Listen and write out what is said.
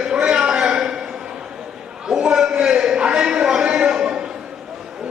துணையாக உங்களுக்கு அனைத்து வகையிலும்.